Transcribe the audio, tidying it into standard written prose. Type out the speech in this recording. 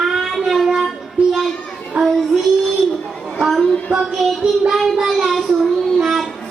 রাব্বিয়াল আযীম কমপক্ষে তিনবার বলা সুন্নাত।